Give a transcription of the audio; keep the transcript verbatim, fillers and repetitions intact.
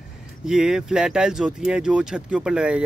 ये flat tiles होती हैं जो छत के ऊपर लगाई।